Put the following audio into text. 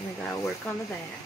I gotta work on the back.